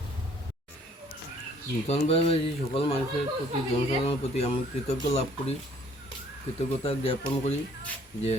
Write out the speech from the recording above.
নূতনভাবে এই সকল মানুষের প্রতি, জনসাধারণের প্রতি আমি কৃতজ্ঞ লাভ করি, কৃতজ্ঞতা জ্ঞাপন করি যে।